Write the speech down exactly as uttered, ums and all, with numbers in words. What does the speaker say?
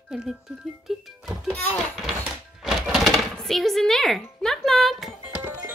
See who's in there. Knock, knock.